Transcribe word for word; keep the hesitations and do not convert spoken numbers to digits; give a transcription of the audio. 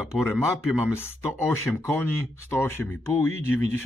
Po remapie mamy sto osiem koni, sto osiem i pół i dziewięćdziesiąt.